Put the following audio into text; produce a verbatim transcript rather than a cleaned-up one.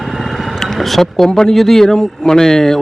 সব কোম্পানি যদি এরম মানে।